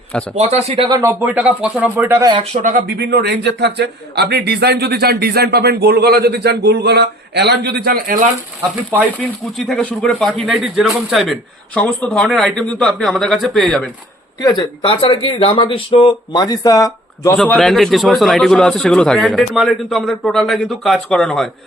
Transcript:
85 টাকা, 90 টাকা, 95 টাকা, 100 টাকা, বিভিন্ন রেঞ্জের থাকছে। আপনি ডিজাইন যদি চান ডিজাইন পাবেন, গোল গলা যদি চান গোল গলা, এলান যদি চান এলান, আপনি পাইপিং কুচি থেকে শুরু করে পাখি নাইটি যেরকম চাইবেন সমস্ত ধরনের আইটেম কিন্তু আপনি আমাদের কাছে পেয়ে যাবেন, ঠিক আছে। তাছাড়া কি রামাকৃষ্ণ, মাজিসা, branded যে সমস্ত নাইটিগুলো আছে সেগুলো থাকবে। ব্র্যান্ডেড মালের কিন্তু আমাদের টোটালটা কিন্তু কাজ করানো হয়।